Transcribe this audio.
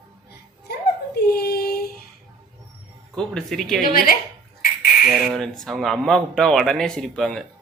செல்லக்குட்டி. கூப்பிடு, சிரிக்க வை. இங்க பாரு. வேற ஒரு அவங்க அம்மா கூப்பிட்டா உடனே சிரிப்பாங்க.